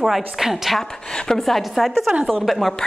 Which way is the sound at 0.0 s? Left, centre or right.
Centre.